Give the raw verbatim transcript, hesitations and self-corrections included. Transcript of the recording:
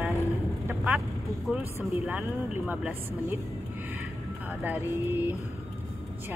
Tepat pukul sembilan lima belas menit uh, dari.